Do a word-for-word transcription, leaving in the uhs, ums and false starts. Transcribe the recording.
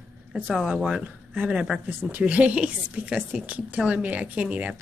That's all I want. I haven't had breakfast in two days because they keep telling me I can't eat after.